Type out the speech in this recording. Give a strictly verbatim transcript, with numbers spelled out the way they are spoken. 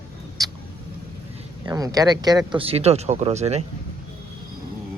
એમ ક્યારેક ક્યારેક તો સીધો છોકરો છે નહીં.